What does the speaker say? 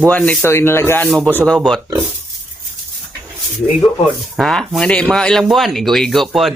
Buwan ito inalagaan mo, Boss Robot? Igo pod. Ha? Mga ilang buwan? Igo-igo pod.